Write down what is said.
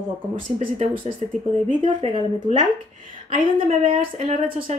Como siempre, si te gusta este tipo de vídeos, regálame tu like. Ahí donde me veas en la red social.